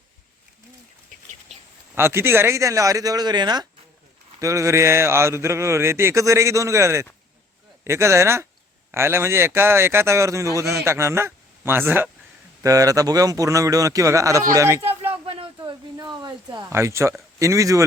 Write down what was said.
किती घरे किती आणल्या? अरे, तुझ्याकडे घरी आहे ना? तुझ्याकडे घरी आहे, रुद्राकडे घरी आहे. ती एकच घरी आहे की दोन घर आहेत? एकच आहे ना? आयला म्हणजे एका एका तव्यावर तुम्ही दोघं जण टाकणार ना माझं. तर आता बघूया, पूर्ण व्हिडिओ नक्की बघा. आता पुढे आम्ही ब्लॉग बनवतोय बिना मोबाईलचा. आयुष्य इनविजिबल.